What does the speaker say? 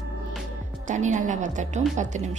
தண்ணி நல்லா வத்தட்டும். 10 நிமிஷம்.